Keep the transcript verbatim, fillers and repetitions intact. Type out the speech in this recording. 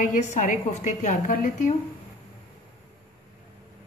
ये सारे कोफ्ते तैयार कर लेती हूँ।